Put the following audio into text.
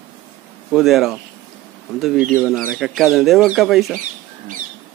वो दे रहा हूँ, हम तो वीडियो बना रहे। कक्का दे दे कक्का पैसा।